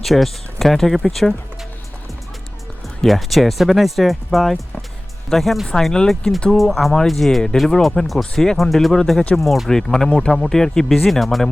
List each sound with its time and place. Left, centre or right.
0.0 s speech: centre
3.0 s speech: centre
5.7 s speech: centre
6.6 s speech: centre
8.2 s speech: centre